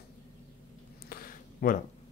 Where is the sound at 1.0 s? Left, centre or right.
Left.